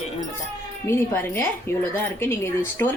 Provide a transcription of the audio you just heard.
மீதி பாருங்கள், இவ்வளோ தான் இருக்குது. நீங்கள் இது ஸ்டோர்.